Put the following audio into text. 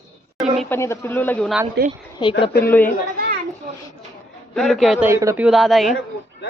मी पण इथं पिल्लूला घेऊन आलते. इकडं पिल्लू आहे, पिल्लू खेळतोय. इकडं पिऊ दादा आहे.